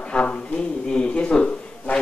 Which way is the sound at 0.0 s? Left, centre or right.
Left.